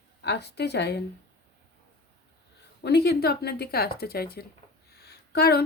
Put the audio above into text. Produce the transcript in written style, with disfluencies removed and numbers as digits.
আসতে চাইেন, উনি কিন্তু আপনার দিকে আসতে চাইছেন, কারণ।